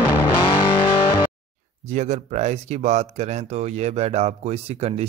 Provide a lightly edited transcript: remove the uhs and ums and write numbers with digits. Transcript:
जी अगर प्राइस की बात करें तो ये बेड आपको इसी कंडीशन।